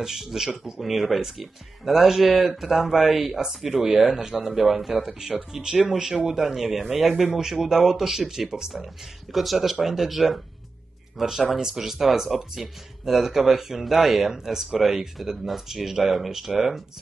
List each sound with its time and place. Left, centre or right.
0.0 s speech: centre
9.3 s speech: centre